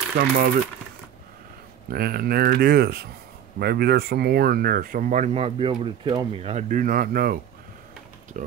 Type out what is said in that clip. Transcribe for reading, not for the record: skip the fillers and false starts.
Some of it. And there it is. Maybe there's some more in there. Somebody might be able to tell me. I do not know. So.